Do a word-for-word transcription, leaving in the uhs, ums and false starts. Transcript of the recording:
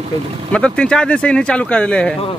मतलब तीन चार दिन से इन्हें चालू कर ले है।